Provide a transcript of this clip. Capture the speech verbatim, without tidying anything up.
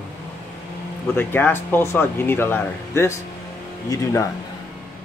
With a gas pole saw, you need a ladder. This, you do not.